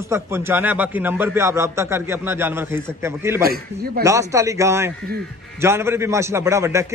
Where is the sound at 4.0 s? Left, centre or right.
Centre.